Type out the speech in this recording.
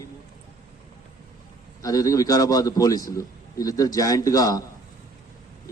అదేవిధంగా వికారాబాద్ పోలీసులు వీళ్ళిద్దరు జాయింట్గా.